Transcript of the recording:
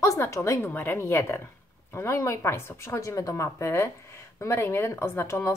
Oznaczonej numerem 1. No i moi Państwo, przechodzimy do mapy. Numerem 1 oznaczono